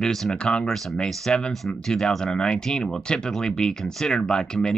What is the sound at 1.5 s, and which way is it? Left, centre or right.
Speech, centre.